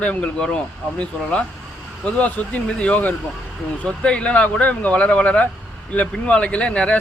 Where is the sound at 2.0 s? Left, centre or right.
Left.